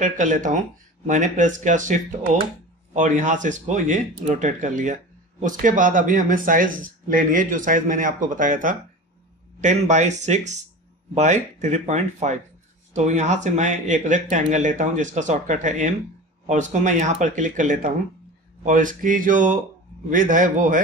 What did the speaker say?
Rotate कर लेता हूँ। मैंने प्रेस किया शिफ्ट ओ और यहाँ से इसको ये रोटेट कर लिया। उसके बाद अभी हमें साइज़ लेनी है, जो साइज़ मैंने आपको बताया था 10 by 6 by 3.5। तो यहाँ से मैं एक रेक्टेंगल लेता हूँ जिसका शॉर्टकट है M, और उसको मैं यहाँ पर क्लिक कर लेता हूँ और इसकी जो विड्थ है वो है।